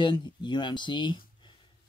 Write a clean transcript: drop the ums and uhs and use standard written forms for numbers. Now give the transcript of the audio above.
UMC.